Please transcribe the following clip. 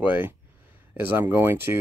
Way is I'm going to